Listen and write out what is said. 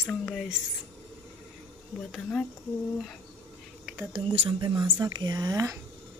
Pisang guys, buatan aku. Kita tunggu sampai masak ya.